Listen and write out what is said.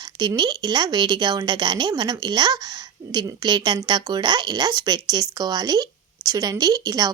దీన్ని ఇలా వేడిగా ఉండగానే మనం ఇలా దీని ప్లేట్ అంతా కూడా ఇలా స్ప్రెడ్ చేసుకోవాలి. చూడండి, ఇలా.